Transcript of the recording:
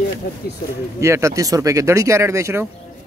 ये 3800 रुपये। ये 3800 रुपये के। दड़ी क्या रेट बेच रहे हो?